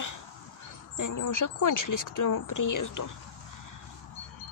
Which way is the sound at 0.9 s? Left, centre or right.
Left.